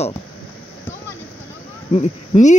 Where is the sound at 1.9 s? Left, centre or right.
Left.